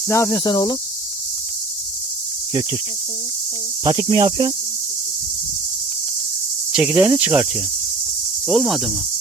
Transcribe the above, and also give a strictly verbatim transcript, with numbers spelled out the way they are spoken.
Ne yapıyorsun sen oğlum? Göktürk. Patik mi yapıyorsun? Çekirdeğini çıkartıyorsun. Olmadı mı?